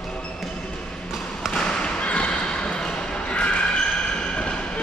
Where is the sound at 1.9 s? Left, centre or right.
Left.